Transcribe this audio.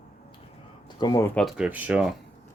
В такому випадку, якщо